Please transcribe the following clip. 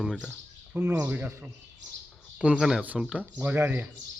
এটা পূর্ণহবির আশ্রম। কোনখানে আশ্রমটা? গজারিয়া।